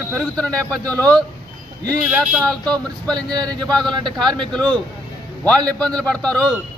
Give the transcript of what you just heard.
పెరుగుతున్న నేపథ్యంలో ఈ వేతనాలతో మున్సిపల్ ఇంజనీరింగ్ విభాగం లాంటి కార్మికులు వాళ్ళు ఇబ్బందులు పడతారు.